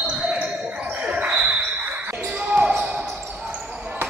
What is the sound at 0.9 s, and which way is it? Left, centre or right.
Basketball bounce, right.